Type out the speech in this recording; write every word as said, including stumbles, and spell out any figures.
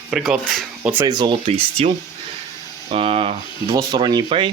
Приклад, оцей золотий стіл. А, двосторонній пей.